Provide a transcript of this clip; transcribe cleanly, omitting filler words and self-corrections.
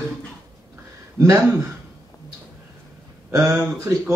Men for ikke å